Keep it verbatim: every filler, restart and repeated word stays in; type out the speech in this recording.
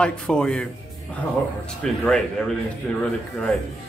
Like for you? Oh, it's been great. Everything's been really great.